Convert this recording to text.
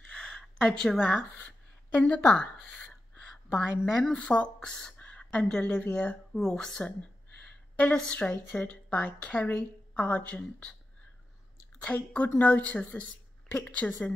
A Giraffe in the Bath by Mem Fox and Olivia Rawson. Illustrated by Kerry Argent. Take good note of the pictures in